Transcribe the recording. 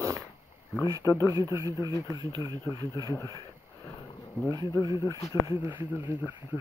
Drži to, drži, drži, drži, drži, drži, drži, drži, drži. Drži, drži, drži, drži, drži, drži, drži.